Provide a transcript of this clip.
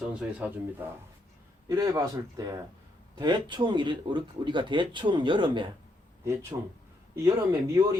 선수의 사주입니다. 이래 봤을 때 대충 우리가 대충 여름에 대충 이 여름에 미월이.